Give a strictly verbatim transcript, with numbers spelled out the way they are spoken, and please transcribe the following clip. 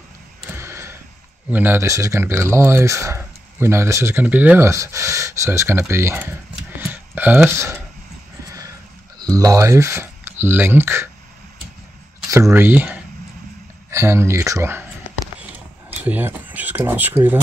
We know this is gonna be the live, we know this is gonna be the earth. So it's gonna be earth, live, link, three, and neutral. So yeah, I'm just gonna unscrew that.